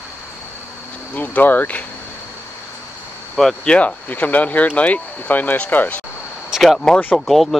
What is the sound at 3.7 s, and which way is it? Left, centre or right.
Speech, left.